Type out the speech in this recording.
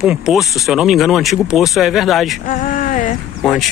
Um poço, se eu não me engano, um antigo poço, é verdade. Ah, é.